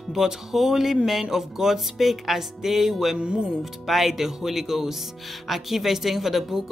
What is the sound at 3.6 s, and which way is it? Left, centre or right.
Speech, centre.